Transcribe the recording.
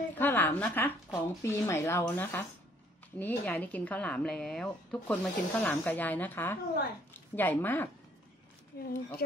ข้าวหลามนะคะ ของปีใหม่เรานะคะ นี้ยายได้กินข้าวหลามแล้ว ทุกคนมากินข้าวหลามกับยายนะคะ ใหญ่มาก